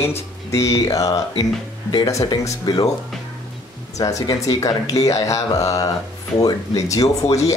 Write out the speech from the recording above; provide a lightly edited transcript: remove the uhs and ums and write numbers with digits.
Change the in data settings below. So as you can see, currently I have Jio 4G.